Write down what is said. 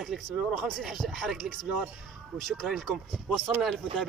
ال explore و50 حركة ال explore، وشكرا لكم، وصلنا 1000 متابع.